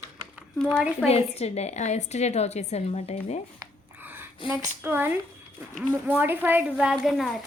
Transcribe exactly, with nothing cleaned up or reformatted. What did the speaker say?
Modified. Yesterday yesterday draw చేశాను అనమాట ఇది. Next one, modified WagonR.